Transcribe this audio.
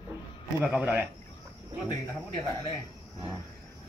股票搞不到嘞。我等他不得来嘞。啊。